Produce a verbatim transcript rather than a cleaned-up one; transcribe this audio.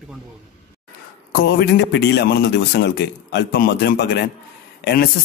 കൊണ്ടുപോകുന്നു. കോവിഡിന്റെ പിടിയിലമർന്ന ദിവസങ്ങൾക്ക് അല്പം മധുരം പകരാൻ N S S.